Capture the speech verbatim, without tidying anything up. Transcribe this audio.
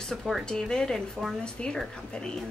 Support David and form this theater company.